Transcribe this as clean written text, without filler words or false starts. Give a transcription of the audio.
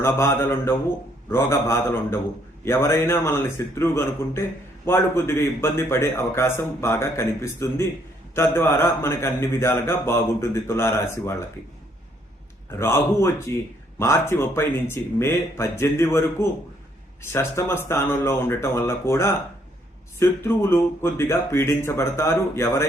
బాధలుండవు, రోగ బాధలుండవు. ఎవరైనా మనల్ని శత్రువుగా అనుకుంటే వాళ్ళు కొద్దిగా ఇబ్బంది పడే అవకాశం బాగా కనిపిస్తుంది. తద్వారా మనకు అన్ని విధాలుగా బాగుంటుంది తులారాశి వాళ్ళకి. రాహు వచ్చి మార్చి 30 నుంచి మే 18 వరకు షష్టమ స్థానంలో ఉండటం వల్ల కూడా శత్రువులు కొద్దిగా పీడించబడతారు. ఎవరైనా